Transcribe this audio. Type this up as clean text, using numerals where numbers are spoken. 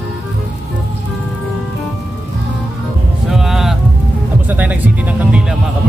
So, tapos na tayo nagsindi ng kandila mga.